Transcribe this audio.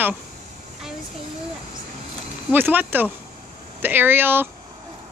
I was hanging upside down. With what though? The aerial?